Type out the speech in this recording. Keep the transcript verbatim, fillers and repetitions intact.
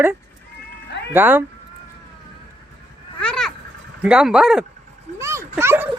ગામ? ભારત. ગામ ભારત. નહીં.